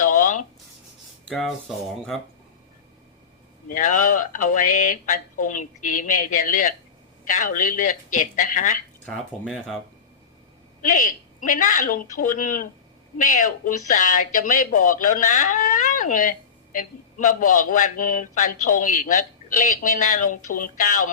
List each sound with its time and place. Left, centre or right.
0.0 s writing: left
1.2 s speech: centre
3.7 s speech: left
9.0 s speech: centre
10.9 s speech: left